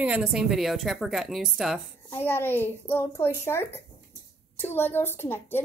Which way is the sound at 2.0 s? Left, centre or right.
Centre.